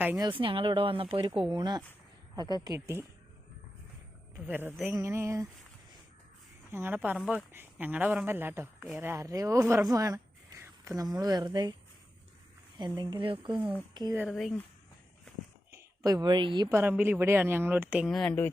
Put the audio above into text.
കഴിഞ്ഞ ദിവസം ഞങ്ങളിവിടെ വന്നപ്പോൾ ഒരു കൂണ് ഒക്കെ കിട്ടി. വെറുതെ ഇങ്ങനെ ഞങ്ങളുടെ പറമ്പല്ല കേട്ടോ, വേറെ ആരുടെയോ പറമ്പാണ്. അപ്പോൾ നമ്മൾ വെറുതെ എന്തെങ്കിലുമൊക്കെ നോക്കി വെറുതെ. അപ്പോൾ ഈ പറമ്പിൽ ഇവിടെയാണ് ഞങ്ങളൊരു തെങ്ങ് കണ്ടു.